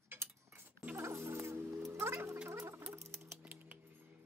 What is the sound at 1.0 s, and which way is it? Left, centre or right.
Music, right.